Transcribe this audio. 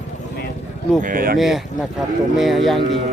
ลูกตัวแม่นะครับ ตัวแม่อย่างดี